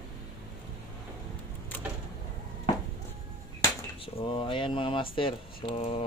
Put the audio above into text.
So ayan mga master. So